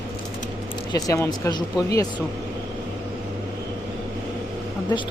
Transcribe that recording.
Сейчас я вам скажу по весу. А де ж?